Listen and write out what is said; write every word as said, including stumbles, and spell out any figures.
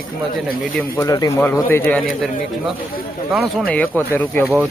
મિક્સમાં છે ને medium quality માલ હોતે છે. આની અંદર મિક્સમાં ત્રણસો ને એકોતેર રૂપિયા ભાવ.